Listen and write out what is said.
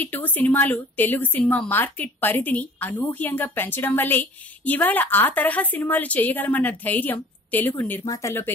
2 సినిమాలు Telugu cinema market పరిధిని అనూహ్యంగా పెంచడం వల్లే ఇవాళ ఆ తరహా సినిమాలు చేయగలమన్న ధైర్యం తెలుగు నిర్మాతల్లో.